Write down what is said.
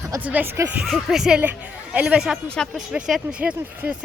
35, 40, 45, 50, 55, 60, 65, 70, 71.